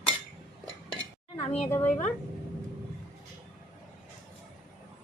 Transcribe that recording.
নামিয়ে দেবো এবার।